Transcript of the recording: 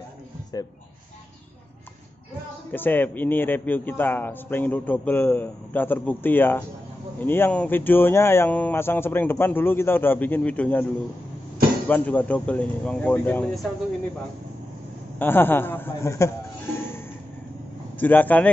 Sip. Oke, sip, ini review kita spring double udah terbukti ya. Ini yang videonya yang masang spring depan dulu kita udah bikin videonya dulu. Depan juga double ini, Bang Kondang. Menyesal tuh ini, Bang. Kenapa ini, Bang? Juragannya.